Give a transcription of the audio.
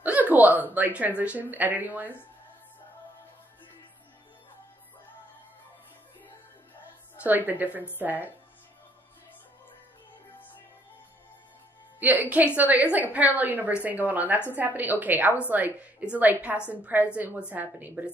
This is a cool, like, transition, editing wise. To, like, the different set. Yeah, okay, so there is, like, a parallel universe thing going on. That's what's happening? Okay, I was like, is it, like, past and present? What's happening? But it's